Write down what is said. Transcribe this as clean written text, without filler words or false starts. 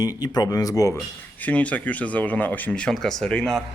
I problem z głowy. Silniczek już jest założona 80 seryjna.